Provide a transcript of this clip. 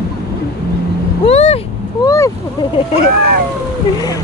Uy! Uy!